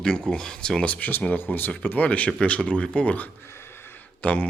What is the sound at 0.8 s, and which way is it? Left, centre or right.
Speech, left.